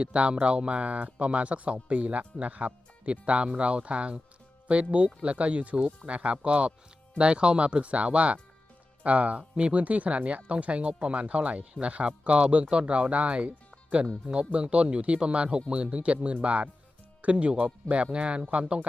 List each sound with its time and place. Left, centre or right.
0.0 s speech: right